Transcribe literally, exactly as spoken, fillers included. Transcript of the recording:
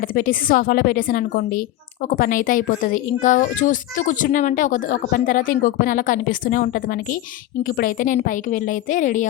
పెట్టేసి సోఫాలో పెట్టేసాను అనుకోండి, ఒక పని అయితే అయిపోతుంది. ఇంకా చూస్తూ కూర్చున్నామంటే ఒక ఒక పని తర్వాత ఇంకొక పని అలా కనిపిస్తూనే ఉంటుంది మనకి. ఇంక ఇప్పుడైతే నేను పైకి వెళ్ళి అయితే రెడీ.